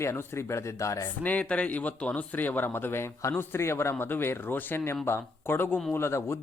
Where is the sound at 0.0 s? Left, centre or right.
Left.